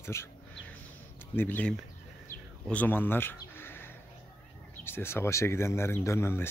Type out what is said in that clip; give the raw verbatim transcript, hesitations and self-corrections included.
Ne bileyim, o zamanlar işte savaşa gidenlerin dönmemesi.